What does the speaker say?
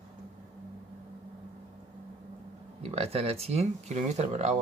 يبقى 30 كيلومتر per hour.